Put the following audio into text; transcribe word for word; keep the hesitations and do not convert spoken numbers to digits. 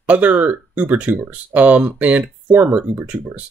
Other UberTubers, um, and former UberTubers.